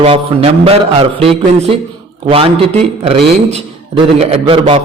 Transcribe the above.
Of number or frequency, quantity, range, అదేవిధంగా adverb of.